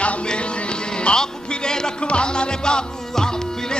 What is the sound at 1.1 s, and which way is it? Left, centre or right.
Music, centre.